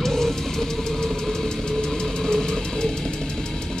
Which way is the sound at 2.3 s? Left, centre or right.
Centre.